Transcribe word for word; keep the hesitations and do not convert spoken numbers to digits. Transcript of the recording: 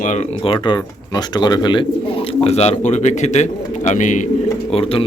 আমার ঘরটর নষ্ট করে ফেলে, যার পরিপ্রেক্ষিতে আমি ওর জন্য।